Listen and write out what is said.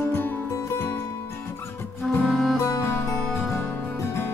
(no speech)